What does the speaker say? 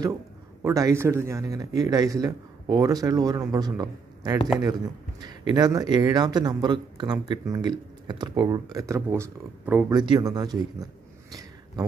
ഒരു ഡൈസ് എടുത്ത് ഞാനിങ്ങനെ ഈ ഡൈസിൽ ഓരോ സൈഡിലും ഓരോ നമ്പേഴ്സ് ഉണ്ടാവും. ഞാൻ എടുത്തിങ്ങനെ എറിഞ്ഞു. ഇതിനകത്ത് ഏഴാമത്തെ നമ്പർ നമുക്ക് കിട്ടണമെങ്കിൽ എത്ര പ്രോബബിലിറ്റി ഉണ്ടെന്നാണ് ചോദിക്കുന്നത്.